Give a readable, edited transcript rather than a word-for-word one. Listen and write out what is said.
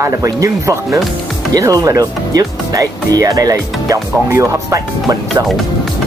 Là về nhân vật nữa, dễ thương là được dứt. Đấy thì đây là dòng con Neo Hubstack mình sở hữu.